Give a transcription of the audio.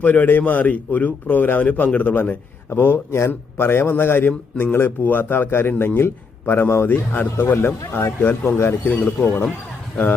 പരിപാടിയായി മാറി ഒരു പ്രോഗ്രാമിന് പങ്കെടുത്തപ്പോൾ തന്നെ. അപ്പോൾ ഞാൻ പറയാൻ വന്ന കാര്യം, നിങ്ങൾ പോവാത്ത ആൾക്കാരുണ്ടെങ്കിൽ പരമാവധി അടുത്ത കൊല്ലം ആറ്റുകാൽ പൊങ്കാലയ്ക്ക് നിങ്ങൾ പോകണം.